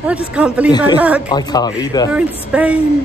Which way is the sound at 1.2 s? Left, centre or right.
Centre.